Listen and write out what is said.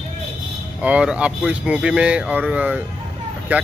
और आपको इस मूवी में और क्या।